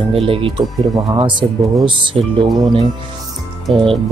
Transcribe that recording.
लगी। तो फिर वहाँ से बहुत से लोगों ने।